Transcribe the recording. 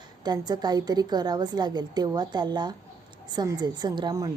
त्यांचं काहीतरी करावंच लागेल, तेव्हा त्याला समजेल. संग्राम म्हणतो.